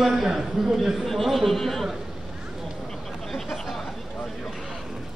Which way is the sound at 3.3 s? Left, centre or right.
Centre.